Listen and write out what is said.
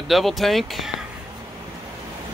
Double tank.